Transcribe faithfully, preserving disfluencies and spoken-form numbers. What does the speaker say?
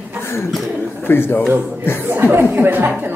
Please don't. You and I can.